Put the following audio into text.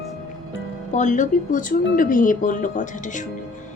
পল্লবী প্রচণ্ড ভেঙে পড়ল কথাটা শুনে।